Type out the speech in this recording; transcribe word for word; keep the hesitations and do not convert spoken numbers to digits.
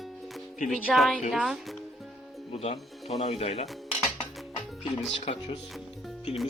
Pili Vidayla. çıkartıyoruz. Buradan tornavidayla pilimizi çıkartıyoruz. Pilimiz.